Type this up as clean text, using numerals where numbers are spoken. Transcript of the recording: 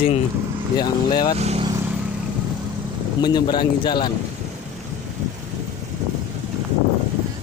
Anjing yang lewat menyeberangi jalan.